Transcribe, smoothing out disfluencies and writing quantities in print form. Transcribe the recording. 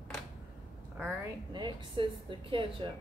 Alright, next is the ketchup.